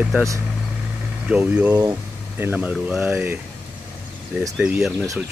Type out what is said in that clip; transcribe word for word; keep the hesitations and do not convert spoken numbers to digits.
Llovió en la madrugada de, de este viernes ocho.